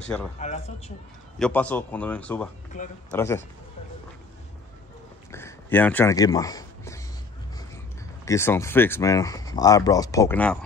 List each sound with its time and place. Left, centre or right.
0.0 s speech: centre
0.4 s speech: centre
1.4 s speech: centre
5.3 s a sound: centre
8.3 s speech: centre